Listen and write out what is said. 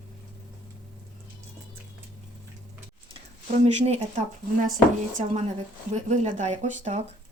Проміжний етап внесення яйця в мене виглядає ось так.